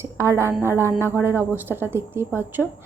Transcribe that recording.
আর রান্নাঘরের অবস্থাটা দেখতেই পাচ্ছ।